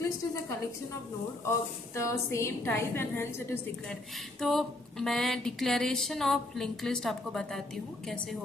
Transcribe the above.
List is a collection of node of the same type and hence it is declared. तो मैं declaration of link list आपको बताती हूँ कैसे।